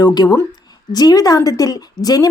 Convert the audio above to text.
ആരോഗ്യവും ജീവിതാന്ത്യത്തിൽ.